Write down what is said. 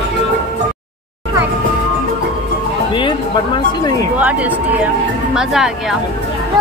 फिर बदमाशी नहीं। बहुत टेस्टी है, मज़ा आ गया।